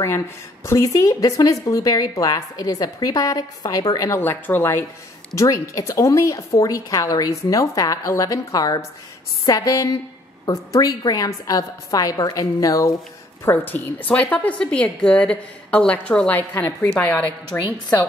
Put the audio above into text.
Brand Pleazy. This one is Blueberry Blast. It is a prebiotic fiber and electrolyte drink. It's only 40 calories, no fat, 11 carbs, 7 or 3 grams of fiber, and no protein. So I thought this would be a good electrolyte kind of prebiotic drink. So